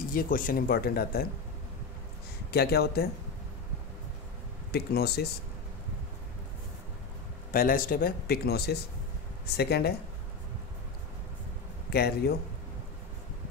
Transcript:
ये question important आता है। क्या क्या होते हैं? पिक्नोसिस, पहला स्टेप है पिक्नोसिस, सेकंड है कैरियो।